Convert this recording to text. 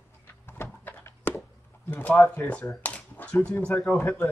In a 5-caser. Two teams that go hitless.